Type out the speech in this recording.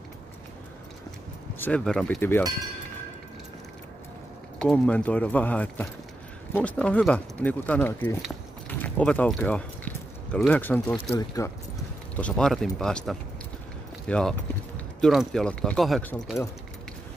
Sen verran piti vielä kommentoida vähän, että mun mielestä on hyvä, niin kuin tänäänkin. Ovet aukeaa kello 19, eli tuossa vartin päästä. Ja Tyrantti aloittaa 8 ja